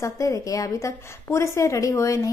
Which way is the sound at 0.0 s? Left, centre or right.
Left.